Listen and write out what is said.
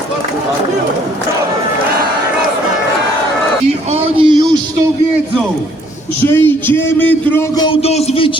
I oni już to wiedzą, że idziemy drogą do zwycięstwa.